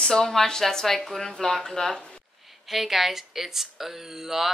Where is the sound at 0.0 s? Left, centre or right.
Centre.